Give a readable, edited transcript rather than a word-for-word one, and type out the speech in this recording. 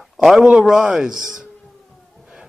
I will arise.